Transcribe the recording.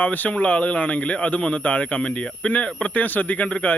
ആവശ്യമുള്ള ആളുകളാണെങ്കിൽ അതും ഒന്ന് താഴെ കമൻറ്റ് ചെയ്യുക. പിന്നെ പ്രത്യേകം ശ്രദ്ധിക്കേണ്ട ഒരു കാര്യം.